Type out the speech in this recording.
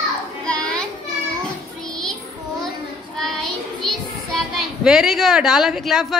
1, 2, 3, 4, 5, 6, 7. Very good. All of you clap.